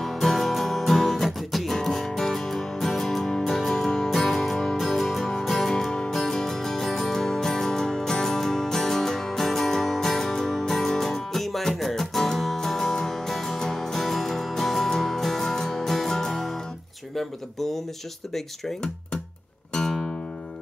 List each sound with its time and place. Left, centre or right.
0.0 s music: centre
17.1 s a sound: centre
19.7 s music: centre